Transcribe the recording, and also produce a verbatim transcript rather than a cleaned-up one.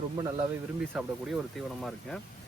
ரொம்ப நல்லாவே விரும்பி சாப்பிடக்கூடிய ஒரு தீவனமாக இருக்குங்க.